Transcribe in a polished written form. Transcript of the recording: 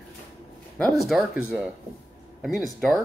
Not as dark as I mean, it's dark.